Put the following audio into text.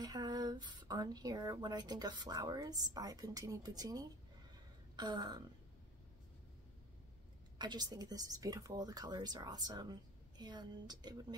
I have on here When I Think of Flowers by Puntini Puntini. I just think this is beautiful. The colors are awesome, and it would make